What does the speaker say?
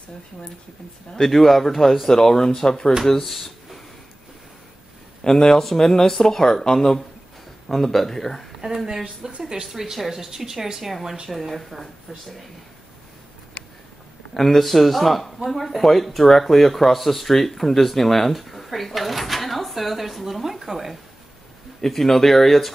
So if you want to keep incidental. They do advertise that all rooms have fridges. And they also made a nice little heart on the bed here. And then looks like there's three chairs. There's two chairs here and one chair there for sitting. And this is not one more thing. Quite directly across the street from Disneyland. Pretty close. And also there's a little microwave. If you know the area, it's